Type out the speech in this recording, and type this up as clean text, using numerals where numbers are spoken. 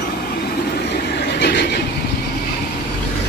(no speech)